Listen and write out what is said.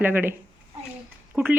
आपल्याकडे? कुठली?